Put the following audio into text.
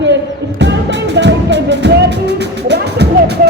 Scout and guide के विद्यार्थी राष्ट्रभक्त।